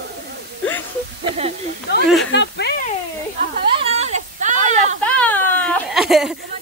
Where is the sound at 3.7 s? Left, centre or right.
Right.